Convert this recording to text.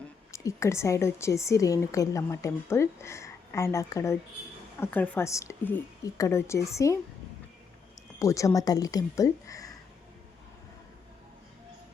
ఇక్కడ సైడ్ వచ్చేసి Renuka Yellamma temple. And అక్కడ ఫస్ట్ ఇక్కడ వచ్చేసి పోచమ్మ తల్లి టెంపుల్.